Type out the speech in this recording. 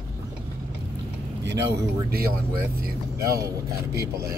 You know who we're dealing with. You know what kind of people they